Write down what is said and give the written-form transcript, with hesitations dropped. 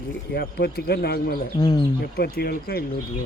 70ಕ್ಕೆ ನಾಗಮಲೆ, 77ಕ್ಕೆ ಇಲ್ಲಿ.